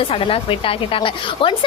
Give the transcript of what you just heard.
சடனாக குவிட் ஆகிட்டாங்க. ஒன்ஸ்.